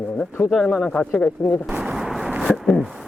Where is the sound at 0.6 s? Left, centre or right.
Centre.